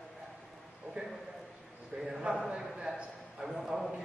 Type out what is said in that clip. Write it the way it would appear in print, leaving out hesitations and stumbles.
Okay. Okay, and I'm not familiar with that. I won't keep.